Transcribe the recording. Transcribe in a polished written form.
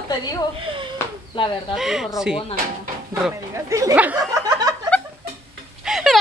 Te dijo la verdad, te dijo robona. Sí. No me digas.